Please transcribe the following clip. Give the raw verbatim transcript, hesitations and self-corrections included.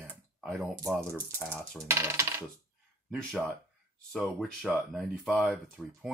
I don't bother to pass or anything else. It's just new shot. So which shot? ninety-five, a three-point.